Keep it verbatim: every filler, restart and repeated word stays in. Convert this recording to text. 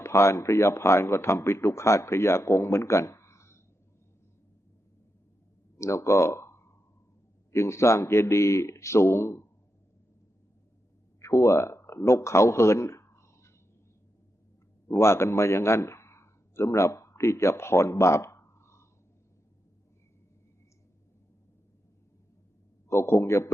พานพระยาพานก็ทำปิตุฆาตพระยากงเหมือนกัน แล้วก็ จึงสร้างเจดีย์สูง ชั่วนกเขาเหิน ว่ากันมาอย่างนั้น สำหรับที่จะผ่อนบาป ก็คงจะ